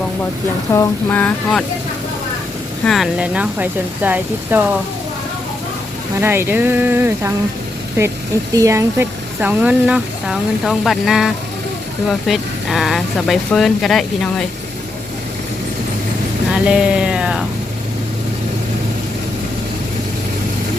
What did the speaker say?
ของบ่อเตียงทองมาฮอด ห่านแล้วเนาะใครสนใจติดต่อ มาได้เด้อทางเพจไอเตียงเพจสาวเงินเนาะสาวเงินทองบัดนา หรือว่าเพจ สบายเฟิร์นก็ได้พี่น้องเอ้ย มาแล้ว